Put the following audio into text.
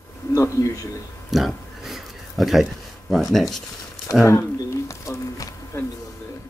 Not usually. No. Okay. Right, next. Can be, depending on the